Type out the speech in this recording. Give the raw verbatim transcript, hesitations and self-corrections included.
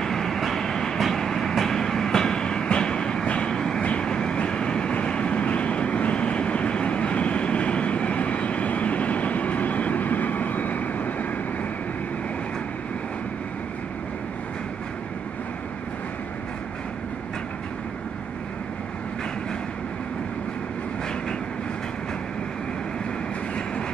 (no speech)